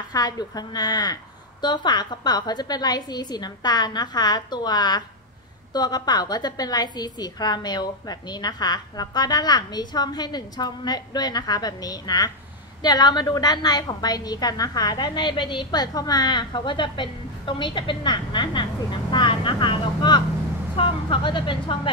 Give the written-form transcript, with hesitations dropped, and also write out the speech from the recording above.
คาดอยู่ข้างหน้า ตัวฝากระเป๋าเขาจะเป็นลายซีสีน้ำตาลนะคะ ตัวกระเป๋าก็จะเป็นลายซีสีคาราเมลแบบนี้นะคะ แล้วก็ด้านหลังมีช่องให้1ช่องด้วยนะคะ แบบนี้นะ เดี๋ยวเรามาดูด้านในของใบนี้กันนะคะ ด้านในใบนี้เปิดเข้ามาเขาก็จะเป็นตรงนี้จะเป็นหนังนะ หนังสีน้ำตาลนะคะ แล้วก็ช่องเขาก็จะเป็นช่องแบบ